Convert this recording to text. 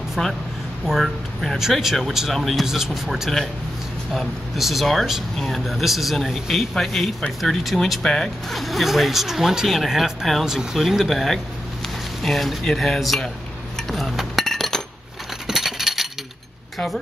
Front or in a trade show, which is I'm going to use this one for today. This is ours, and this is in a 8 by 8 by 32 inch bag. It weighs 20.5 pounds, including the bag, and it has the cover.